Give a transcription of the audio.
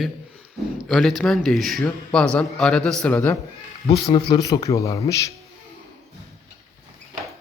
Öğretmen değişiyor. Bazen arada sırada bu sınıfları sokuyorlarmış.